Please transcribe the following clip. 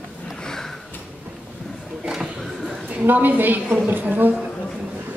Nome e veículo, por favor.